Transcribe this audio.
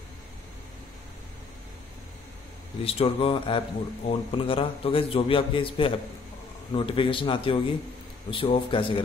Play store को app open करा। तो गाइस जो भी आपके इस पर नोटिफिकेशन आती होगी उसे ऑफ कैसे करें।